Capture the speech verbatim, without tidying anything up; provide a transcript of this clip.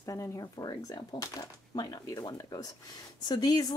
Been in here, for example. That might not be the one that goes. So these